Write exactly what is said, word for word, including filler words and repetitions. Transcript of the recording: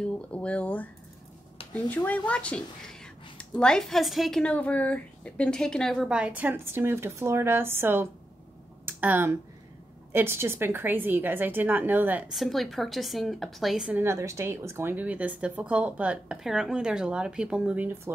You will enjoy watching. Life has taken over, been taken over by attempts to move to Florida, so um, it's just been crazy, you guys. I did not know that simply purchasing a place in another state was going to be this difficult, but apparently there's a lot of people moving to Florida.